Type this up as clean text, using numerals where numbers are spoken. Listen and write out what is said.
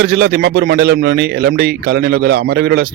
జిల్లా తిమ్మాపూర్ మండలంలోని ఎల్ఎండి కాలనీలో గల అమరవీరుల